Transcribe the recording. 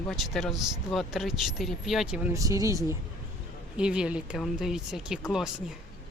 Бачите, раз, два, три, чотири, п'ять, і вони всі різні. І велики, вон, дивіться, які класні.